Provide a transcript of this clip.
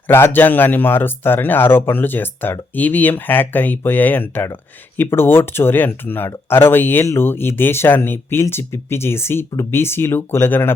రాజ్యాంగాన్ని మారుస్తారని ఆరోపణలు చేస్తాడు. ఈవీఎం హ్యాక్ అయిపోయాయి అంటాడు. ఇప్పుడు ఓటు చోరీ అంటున్నాడు. 60 ఏళ్ళు ఈ దేశాన్ని పీల్చి పిప్పి చేసి ఇప్పుడు బీసీలు కులగణన.